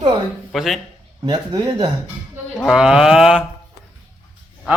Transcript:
પછી? ત્યાંથી જોઈએ જા. હા.